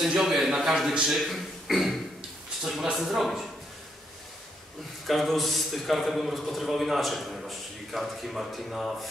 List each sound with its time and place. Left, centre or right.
0.2 s a man's voice: centre
5.0 s a man's voice: centre